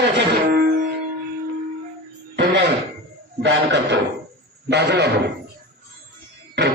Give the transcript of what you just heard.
पुण्य दान करतो. बाजूला हो.